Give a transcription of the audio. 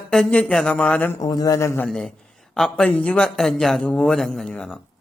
25% കൂടുതലങ്ങല്ലേ? അപ്പം 25 അതുപോലെ അങ്ങ് എഴുതണം.